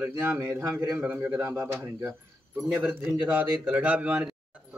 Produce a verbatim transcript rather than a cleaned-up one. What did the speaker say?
ಪ್ರಜ್ಞಾ ಮೇಧಾಂ ಶ್ರೀಂ ಭಗಂ ಯೋಗತಾಂ ಪಾಪಹರಿಂ ಚ ಪುಣ್ಯವೃದ್ಧಿಂ ಚ ಸಾಧಯೇತ್ ಕಲಶಾಭಿಮಾನಿ.